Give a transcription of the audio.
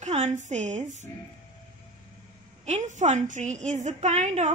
Khan says, infantry is a kind of